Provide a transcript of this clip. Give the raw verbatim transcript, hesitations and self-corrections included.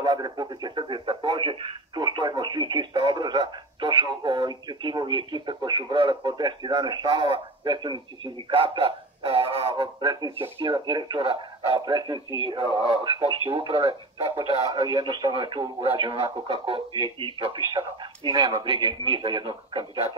Vlade Republike Srbije takođe, tu stojimo svi čista obraza, to su o, timovi ekipe koje su brojale po deset jedanaest članova, predstavnici sindikata, predstavnici aktiva direktora, predstavnici školske uprave, tako da jednostavno je tu urađeno onako kako je i propisano. I nema brige ni za jednog kandidata.